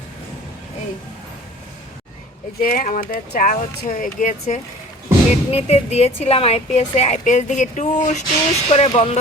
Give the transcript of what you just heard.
এই যে আমাদের চা হচ্ছে হয়ে গিয়েছে। কেটনিতে দিয়েছিলাম আইপিএসে, আইপিএস দিকে টুস টুস করে বন্ধ।